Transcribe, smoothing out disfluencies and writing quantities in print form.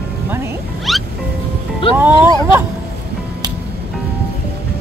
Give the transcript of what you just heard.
Money? 어머.